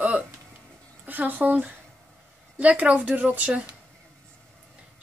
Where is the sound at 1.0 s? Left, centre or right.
Right.